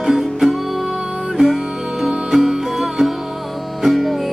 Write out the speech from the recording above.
Natutulog.